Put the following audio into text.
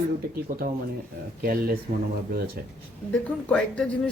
রুটে কি কোথাও মানে কেয়ারলেস মনোভাব রয়েছে? দেখুন, কয়েকটা জিনিস।